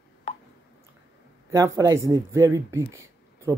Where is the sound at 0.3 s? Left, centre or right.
Left.